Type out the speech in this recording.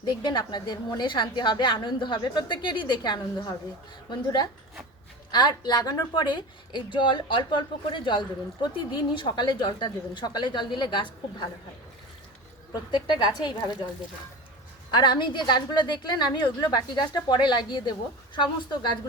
দেখবেন আপনাদের মনে শান্তি হবে, আনন্দ হবে, প্রত্যেকেরই দেখে আনন্দ হবে বন্ধুরা। আর লাগানোর পরে এই জল অল্প অল্প করে জল দেবেন, প্রতিদিনই সকালে জলটা দেবেন। সকালে জল দিলে গাছ খুব ভালো হয়। প্রত্যেকটা গাছে এইভাবে জল দেবেন। আর আমি যে গাছগুলো দেখলেন, আমি ওইগুলো বাকি গাছটা পরে লাগিয়ে দেবো। সমস্ত গাছগুলো।